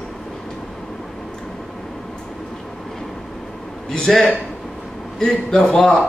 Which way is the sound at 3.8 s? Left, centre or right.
Centre.